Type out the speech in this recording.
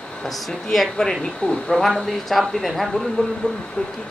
তার স্মৃতি একবারে নিখুঁত। প্রভানন্দজি চাপ দিলেন, হ্যাঁ বলুন বলুন বলুন, কি?